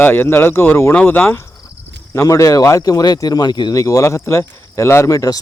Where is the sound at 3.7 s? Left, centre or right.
Left.